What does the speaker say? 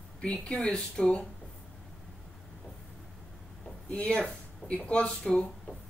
PQ is to EF equals to